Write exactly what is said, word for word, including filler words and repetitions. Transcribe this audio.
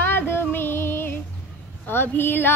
में अभी।